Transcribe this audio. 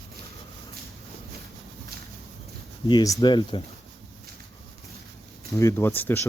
Є з дельти від 26.